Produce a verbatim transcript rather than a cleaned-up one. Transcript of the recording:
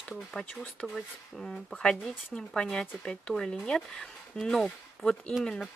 Чтобы почувствовать, походить с ним, понять, опять то или нет. Но вот именно.